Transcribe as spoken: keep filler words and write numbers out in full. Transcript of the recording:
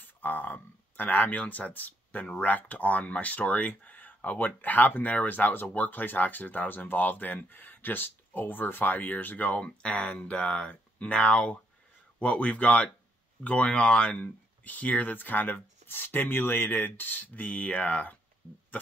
Um, an ambulance that's been wrecked on my story. Uh, what happened there was that was a workplace accident that I was involved in just over five years ago. And uh, now what we've got going on here that's kind of stimulated the uh, the